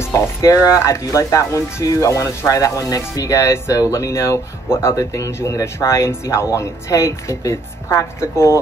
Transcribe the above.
Falscara, I do like that one too. I want to try that one next for you guys, so let me know what other things you want me to try and see how long it takes, if it's practical.